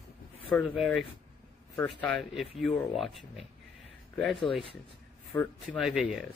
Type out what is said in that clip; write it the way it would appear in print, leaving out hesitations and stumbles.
For the very first time, if you are watching me, congratulations to my videos.